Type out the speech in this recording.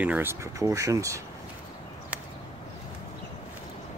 Generous proportions.